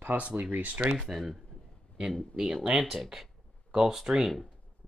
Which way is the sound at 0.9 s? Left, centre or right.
Centre.